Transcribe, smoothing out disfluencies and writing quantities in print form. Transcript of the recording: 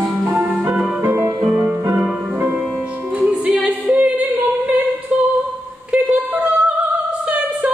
Giunse al fine il momento che godrò senza.